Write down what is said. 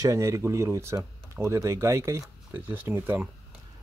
Регулируется вот этой гайкой. То есть если мы там